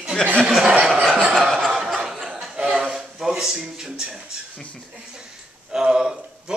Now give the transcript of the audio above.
Both seem content. Both